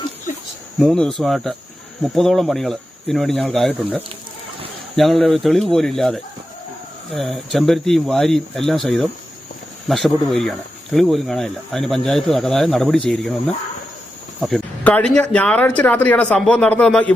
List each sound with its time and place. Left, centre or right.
0.8 s speech: centre
14.4 s speech: centre